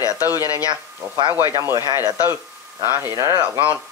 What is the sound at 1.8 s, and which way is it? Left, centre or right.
Speech, left.